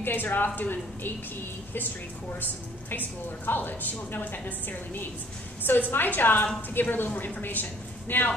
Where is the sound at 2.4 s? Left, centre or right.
Left.